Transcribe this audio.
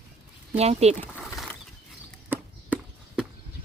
ยังติด